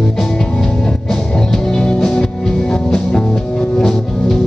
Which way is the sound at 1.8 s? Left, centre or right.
Centre.